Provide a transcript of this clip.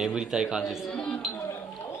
眠りたい感じです。